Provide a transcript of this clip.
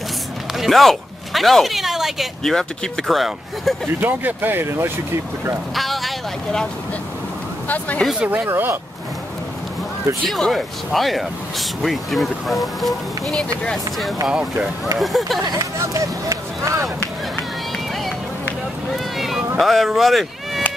No! No! I'm just kidding, I like it. You have to keep the crown. You don't get paid unless you keep the crown. I like it. I'll keep it. How's my hair? Who's the runner-up? If she quits, I am. Sweet, give me the crown. You need the dress, too. Oh, okay. Well. Hi, everybody.